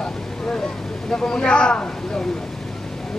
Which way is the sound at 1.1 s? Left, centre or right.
Centre.